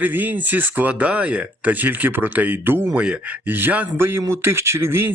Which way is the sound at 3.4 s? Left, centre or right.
Right.